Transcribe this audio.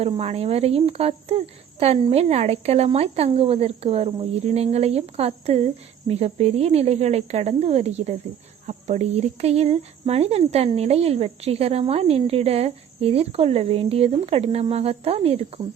வரும் அனைவரையும் காத்து, தன்மேல் அடைக்கலமாய் தங்குவதற்கு வரும் உயிரினங்களையும் காத்து மிகப்பெரிய நிலைகளை கடந்து வருகிறது. அப்படி இருக்கையில் மனிதன் தன் நிலையில் வெற்றிகரமாய் நின்றிட எதிர்கொள்ள வேண்டியதும் கடினமாகத்தான் இருக்கும்.